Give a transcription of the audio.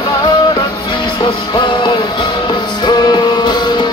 Dann fließt das Schweiß.